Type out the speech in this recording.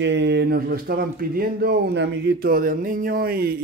Que nos lo estaban pidiendo un amiguito del niño y